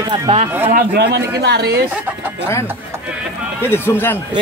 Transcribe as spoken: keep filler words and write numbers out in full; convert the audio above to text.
Kata alhamdulillah niki laris. Sen. Iki di zoom, Sen.